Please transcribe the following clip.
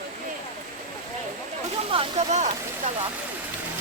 여기 한번 앉아봐, 이따가.